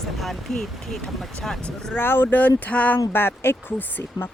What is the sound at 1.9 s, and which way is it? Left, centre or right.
Speech, left.